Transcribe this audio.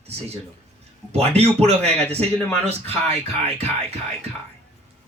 সেই জন্য বডি উপরে হয়ে গেছে, সেই জন্য মানুষ খায় খায় খায় খায় খায়।